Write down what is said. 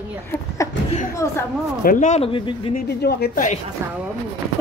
Sino kausap mo? Wala, binibidyo nga kita eh. Asawa mo.